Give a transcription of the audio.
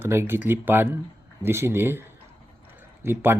Kena gigit lipan di sini. Lipan.